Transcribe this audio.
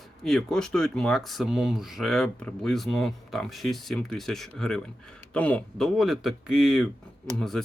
І коштують максимум вже приблизно там 6-7 тисяч гривень. Тому доволі таки за